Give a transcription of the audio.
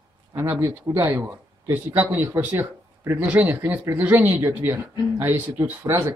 Она будет куда его? То есть и как у них во всех предложениях, конец предложения идет вверх, а если тут фраза.